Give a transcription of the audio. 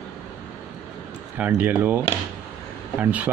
and yellow and.